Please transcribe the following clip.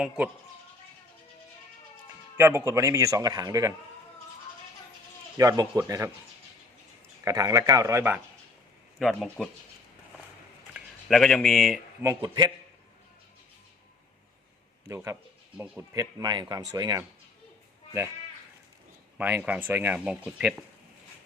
งกุฎ ยอดมงกุฎวันนี้มีอยู่สองกระถางด้วยกัน ยอดมงกุฎนะครับ กระถางละ900 บาท ยอดมงกุฎ แล้วก็ยังมีมงกุฎเพชร ดูครับมงกุฎเพชรไม้แห่งความสวยงาม นะ ไม้แห่งความสวยงามมงกุฎเพชร